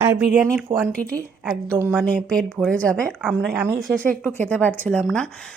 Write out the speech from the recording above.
আর বিরিয়ানির কোয়ান্টিটি একদম মানে পেট ভরে যাবে। আমি শেষে একটু খেতে পারছিলাম না।